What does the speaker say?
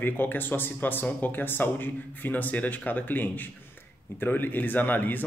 Ver qual que é a sua situação, qual que é a saúde financeira de cada cliente. Então eles analisam.